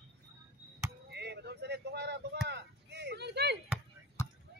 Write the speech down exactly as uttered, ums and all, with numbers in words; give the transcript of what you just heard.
Eh, madol sa net, tunga na, tunga. Sige.